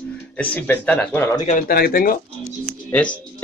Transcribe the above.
Es sin ventanas. Bueno, la única ventana que tengo es